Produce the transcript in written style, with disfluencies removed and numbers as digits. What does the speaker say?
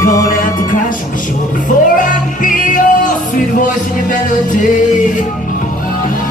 Gonna have to crash on the shore before I can be your sweet voice and your melody.